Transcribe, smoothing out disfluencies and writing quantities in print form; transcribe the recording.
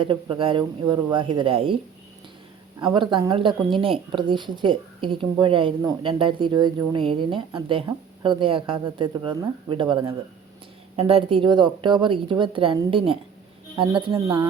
പ്രകാരവും ഇവർ വിവാഹിതരായി. അവർ തങ്ങളുടെ കുഞ്ഞിനെ പ്രതീക്ഷിച്ച് ഇരിക്കുമ്പോഴായിരുന്നു 2020 ജൂൺ 7-ന് അദ്ദേഹം ഹൃദയാഘാതത്തെ തുടർന്ന് വിട പറഞ്ഞത്. 2020 ഒക്ടോബർ 22-ന് മരണത്തിന്.